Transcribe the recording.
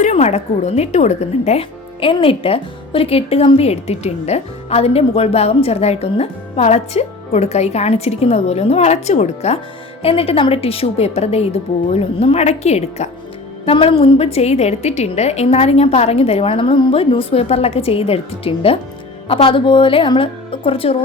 ഒരു മടക്കൂടെ ഒന്ന് ഇട്ട് കൊടുക്കുന്നുണ്ടേ. എന്നിട്ട് ഒരു കെട്ടുകമ്പി എടുത്തിട്ടുണ്ട്. അതിന്റെ മുകൾ ഭാഗം ചെറുതായിട്ടൊന്ന് വളച്ച് കൊടുക്കുക. ഈ കാണിച്ചിരിക്കുന്നത് പോലെ ഒന്ന് വളച്ച് കൊടുക്കുക. എന്നിട്ട് നമ്മുടെ ടിഷ്യൂ പേപ്പർ ദേ ഇതുപോലെ ഒന്ന് മടക്കിയെടുക്കുക. നമ്മൾ മുൻപ് ചെയ്തെടുത്തിട്ടുണ്ട്, എന്നാലും ഞാൻ പറഞ്ഞു തരുവാണ്. നമ്മൾ മുമ്പ് ന്യൂസ് പേപ്പറിലൊക്കെ ചെയ്തെടുത്തിട്ടുണ്ട്. അപ്പോൾ അതുപോലെ നമ്മൾ കുറച്ച്